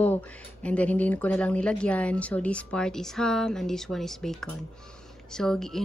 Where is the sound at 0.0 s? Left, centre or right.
Centre.